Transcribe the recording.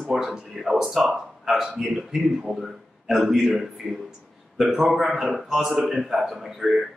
Importantly, I was taught how to be an opinion holder and a leader in the field. The program had a positive impact on my career.